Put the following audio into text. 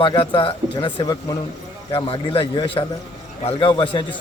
भागाचा जनसेवक म्हणून त्या मागणीला यश आलं. पालगाववासियांची.